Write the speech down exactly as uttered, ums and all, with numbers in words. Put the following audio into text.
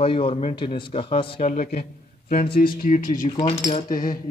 और मेंटेनेंस का ख़ास ख्याल रखें। फ्रेंड्स, इसकी ट्रिजिकॉन पे आते हैं।